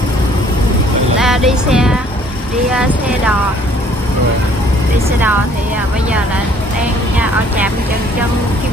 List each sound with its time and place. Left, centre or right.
1.2 s speech: centre